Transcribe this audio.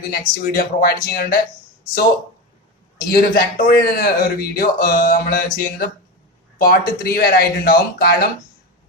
Next video provide ചെയ്യുന്നുണ്ട്. So ഈ ഒരു ഫാക്ടോറിയൽ ഒരു വീഡിയോ നമ്മൾ ചെയ്യുന്നത് പാർട്ട് 3 വരെ ആയിട്ടുണ്ടാവും. കാരണം